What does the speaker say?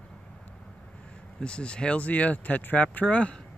This is Halesia tetraptera.